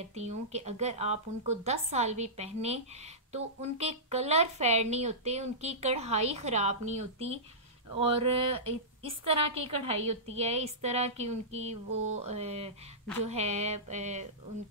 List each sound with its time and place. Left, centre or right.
0.0 s a woman's voice: centre